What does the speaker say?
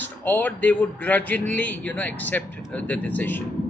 Or they would grudgingly, accept the decision.